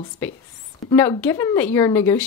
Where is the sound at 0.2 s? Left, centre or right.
Centre.